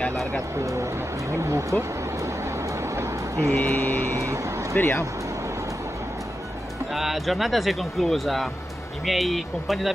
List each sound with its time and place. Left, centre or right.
0.6 s speech: right
3.0 s music: right
3.5 s a sound: left
4.1 s speech: right
4.7 s a sound: left
6.9 s speech: centre